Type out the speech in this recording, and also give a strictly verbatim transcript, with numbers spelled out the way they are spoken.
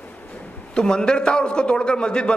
तो मंदिर था और उसको तोड़कर मस्जिद।